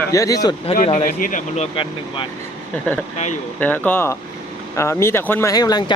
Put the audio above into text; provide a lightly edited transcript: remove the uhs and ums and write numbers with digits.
เยอะที่สุดเท่าที่เราได้ ยอดหนึ่งอาทิตย์อะมารวมกันหนึ่งวัน ได้อยู่ นะฮะก็มีแต่คนมาให้กำลังใจ